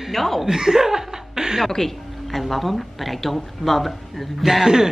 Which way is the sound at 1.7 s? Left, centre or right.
Centre.